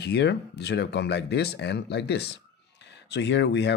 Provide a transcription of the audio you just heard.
Here this would have come like this and like this. So here we have